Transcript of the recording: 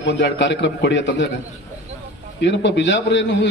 ಒಂದೆರಡು ಕಾರ್ಯಕ್ರಮ ಕೊಡಿ ಅಂತಂದಾಗ, ಏನಪ್ಪ ಬಿಜಾಪುರ ಏನು?